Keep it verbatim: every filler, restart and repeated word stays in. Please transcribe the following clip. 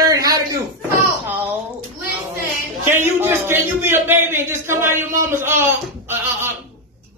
Learn how to do? Talk. Listen. Can you just, can you be a baby and just come out of your mama's, uh, uh, uh, uh,